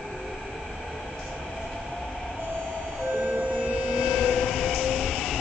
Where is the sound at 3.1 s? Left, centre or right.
Right.